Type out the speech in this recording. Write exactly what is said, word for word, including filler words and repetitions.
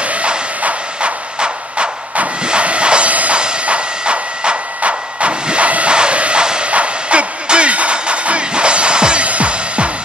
The beat.